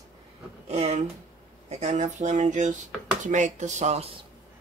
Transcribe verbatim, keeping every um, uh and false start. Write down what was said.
And I got enough lemon juice to make the sauce.